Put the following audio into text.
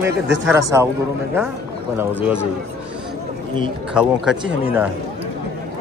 Мега дутара савдо дорум мега. Бана ози ин калонкати ҳамина.